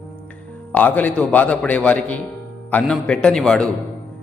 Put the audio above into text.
ఆకలితో బాధపడే వారికి అన్నం పెట్టనివాడు.